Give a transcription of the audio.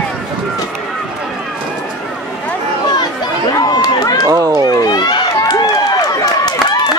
Oh.